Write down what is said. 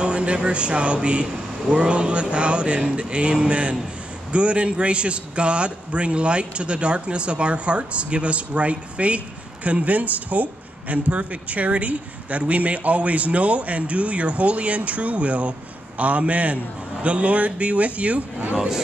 And ever shall be, world without end. Amen. Good and gracious God, bring light to the darkness of our hearts. Give us right faith, convinced hope, and perfect charity, that we may always know and do your holy and true will. Amen. The Lord be with you. And also.